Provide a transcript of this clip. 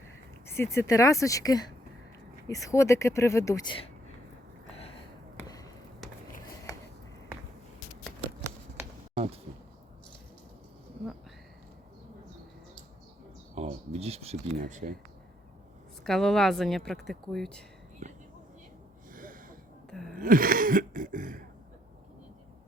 Всі ці терасочки і сходики приведуть. Łatwo. O, widzisz, przypina się. Скалолазання практикують. Так.